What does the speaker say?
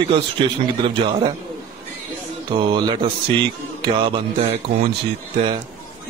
Situation की तरफ जा रहा है, तो let us सी क्या बनता है, कौन जीतता है।